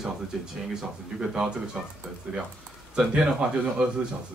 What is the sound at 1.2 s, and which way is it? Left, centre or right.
Speech, right.